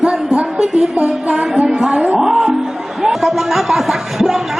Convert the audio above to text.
ท่านทำพิธีเปิดการแข่งขัน ตบลำน้ำป่าสักร่องน้